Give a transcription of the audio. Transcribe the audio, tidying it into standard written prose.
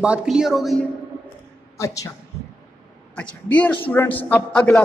बात क्लियर हो गई है। अच्छा, डियर स्टूडेंट्स, अब अगला।